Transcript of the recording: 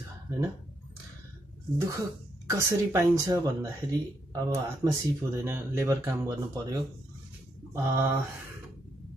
होइन। दुःख कसरी पाइन्छ भन्दाखेरि अब हातमा सिप हुँदैन, लेबर काम गर्नु पर्यो।